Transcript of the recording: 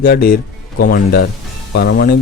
গার্ডের কমান্ডার। পারমাণবিক।